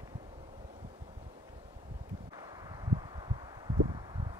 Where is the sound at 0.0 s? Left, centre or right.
Centre.